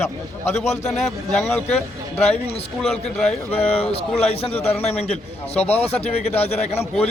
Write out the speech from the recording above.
അതുപോലെ തന്നെ ഞങ്ങൾക്ക് ഡ്രൈവിംഗ് സ്കൂളുകൾക്ക് സ്കൂൾ ലൈസൻസ് തരണമെങ്കിൽ സ്വഭാവ സർട്ടിഫിക്കറ്റ് ഹാജരാക്കണം. പോലീസ്.